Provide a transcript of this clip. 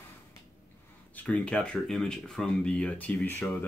Screen capture image from the TV show.